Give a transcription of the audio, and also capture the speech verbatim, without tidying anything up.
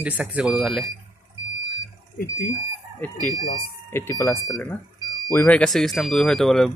থাকতেছে কত তাহলে? Eighty. Eighty plus. Eighty plus তাহলে না? ওই ভাইয়ের কাছে গেছিলাম তো, ওই হয়তো বলে।